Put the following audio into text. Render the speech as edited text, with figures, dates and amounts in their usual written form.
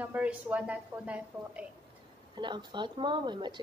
Number is 194948. And I'm Fatma. My matric